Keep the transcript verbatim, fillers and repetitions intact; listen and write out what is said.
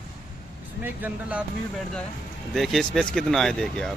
इसमें एक जनरल आदमी भी बैठ जाए। देखिए स्पेस कितना है, देखिए आप।